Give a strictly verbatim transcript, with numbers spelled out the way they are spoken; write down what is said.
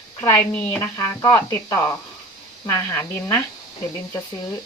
ใครมีนะคะก็ติดต่อ มาหาบิมนะ เดี๋ยวบิมจะซื้อ